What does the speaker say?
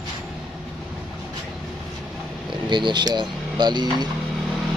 Yan, ganyan siya. Bali,